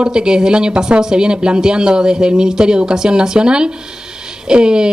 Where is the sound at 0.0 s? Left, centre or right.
Centre.